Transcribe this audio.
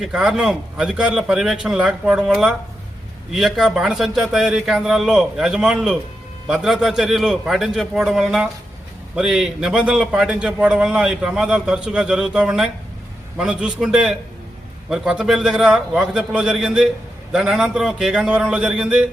కారణం అధికారుల పర్యవేక్షణ లేకపోవడం వల్ల, ఈ యొక్క బాణసంచా తయారీ కేంద్రాల్లో యజమానులు భద్రతా చర్యలు పాటించకపోవడం వలన, మరి నిబంధనలు పాటించకపోవడం వలన ఈ ప్రమాదాలు తరచుగా జరుగుతూ ఉన్నాయి. మనం చూసుకుంటే మరి కొత్తపల్లి దగ్గర వాకతిప్పలో జరిగింది, దాని అనంతరం కే గంగవరంలో జరిగింది.